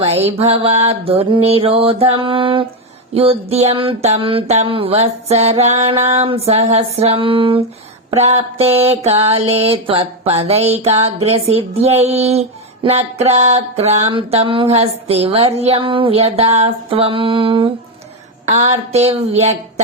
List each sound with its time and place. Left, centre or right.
0.0 s mantra: right